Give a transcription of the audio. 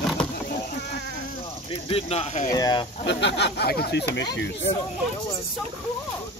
It did not happen. Yeah. I can see some issues. So much. This is so cool.